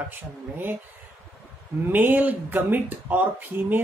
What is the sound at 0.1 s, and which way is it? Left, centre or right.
Speech, right.